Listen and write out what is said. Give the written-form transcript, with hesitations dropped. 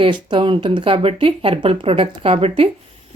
టేస్ట్తో ఉంటుంది కాబట్టి, herbal product కాబట్టి.